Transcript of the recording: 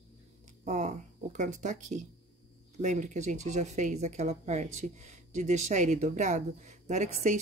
Ó, o canto tá aqui. Lembra que a gente já fez aquela parte de deixar ele dobrado? Na hora que vocês